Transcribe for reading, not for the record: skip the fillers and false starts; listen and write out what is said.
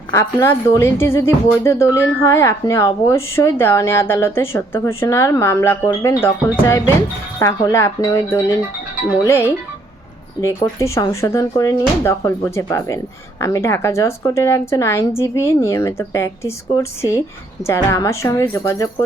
আপনার দলিলটি যদি বৈধ দলিল হয়, আপনি অবশ্যই দেওয়ানি আদালতে সত্য ঘোষণার মামলা করবেন, দখল চাইবেন। তাহলে আপনি ওই দলিল মূলেই রেকর্ডটি সংশোধন করে নিয়ে দখল বুঝে পাবেন। আমি ঢাকা জজ কোর্টের একজন আইনজীবী, নিয়মিত প্র্যাকটিস করছি। যারা আমার সঙ্গে যোগাযোগ।